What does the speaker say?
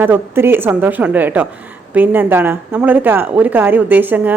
അത് ഒത്തിരി സന്തോഷമുണ്ട് കേട്ടോ. പിന്നെന്താണ്, നമ്മളൊരു കാര്യം ഉദ്ദേശിച്ചങ്ങ്.